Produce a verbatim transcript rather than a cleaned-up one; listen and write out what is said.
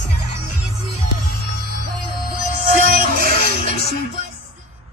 I need to know what it's like.